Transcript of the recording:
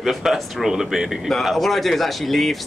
The first rule of being a No, what I do is actually leave.